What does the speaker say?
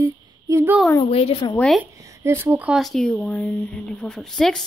He's built in a way different way. This will cost you 1, 2, 4, 5, 6.